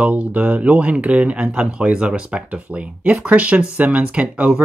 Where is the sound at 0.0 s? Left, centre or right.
Right.